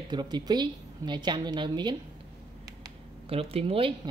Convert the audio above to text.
ក្រុមទី2ថ្ងៃច័ន្ទវានៅមានក្រុមទី1។